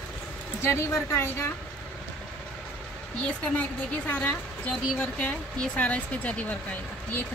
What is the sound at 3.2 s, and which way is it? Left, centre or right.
Speech, centre.